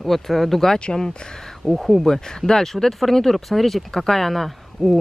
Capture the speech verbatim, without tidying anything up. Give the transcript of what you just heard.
Вот дуга, чем у Хубы. Дальше, вот эта фурнитура, посмотрите, какая она у